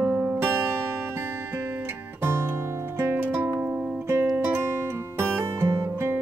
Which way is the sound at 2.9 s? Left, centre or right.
Right.